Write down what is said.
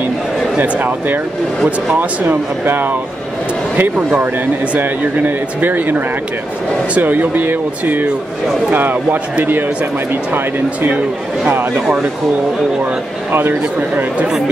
That's out there. What's awesome about PaperGarden is that it's very interactive. So you'll be able to watch videos that might be tied into the article or other different.